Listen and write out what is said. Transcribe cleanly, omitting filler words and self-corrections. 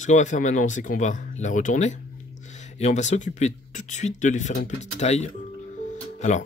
Ce qu'on va faire maintenant, c'est qu'on va la retourner et on va s'occuper tout de suite de lui faire une petite taille. Alors,